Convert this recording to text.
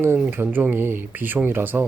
견종이 비숑이라서.